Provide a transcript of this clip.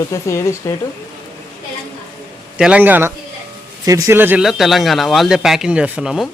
వచ్చేసి ఏది స్టేటు? తెలంగాణ, సిరిసిల్ల జిల్లా, తెలంగాణ వాళ్ళదే ప్యాకింగ్ చేస్తున్నాము.